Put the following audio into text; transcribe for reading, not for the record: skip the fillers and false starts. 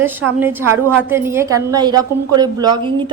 সামনে ঝাড়ু হাতে নিয়ে, কেননা এরকম করে ব্লগিংই।